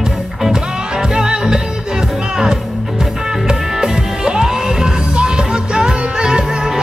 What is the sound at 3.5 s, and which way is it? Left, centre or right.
Music, centre.